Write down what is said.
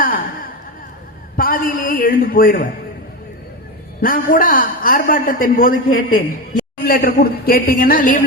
பாதியிலேயே எழுந்து போயிடுவார். நான் கூட ஆர்ப்பாட்டத்தின் போது கேட்டேன், லீவ் லெட்டர் கொடுத்து கேட்டீங்கன்னா லீவ்.